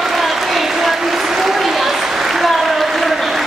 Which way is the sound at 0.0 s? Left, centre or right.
Centre.